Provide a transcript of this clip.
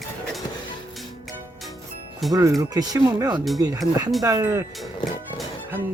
구근을 이렇게 심으면 이게 한 달, 한